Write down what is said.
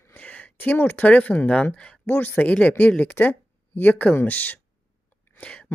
Timur tarafından Bursa ile birlikte yakılmış.